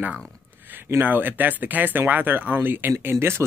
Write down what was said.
on? You know, if that's the case, then why are there only, and this was